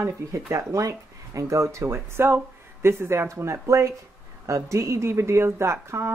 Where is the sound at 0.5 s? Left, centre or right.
Right.